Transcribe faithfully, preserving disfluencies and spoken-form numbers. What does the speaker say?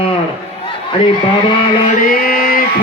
आणि बाबा लाडे.